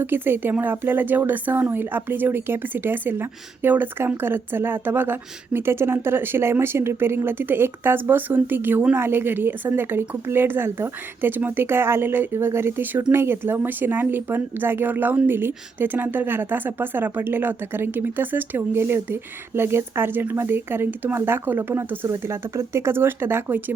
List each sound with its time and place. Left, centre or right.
0.0 s speech: right